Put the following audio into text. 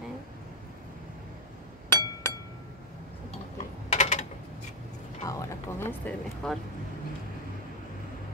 Ahora con este es mejor.